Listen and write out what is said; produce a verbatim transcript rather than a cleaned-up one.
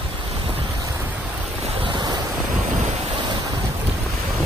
(no speech)